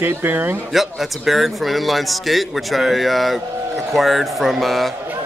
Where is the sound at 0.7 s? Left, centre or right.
Centre.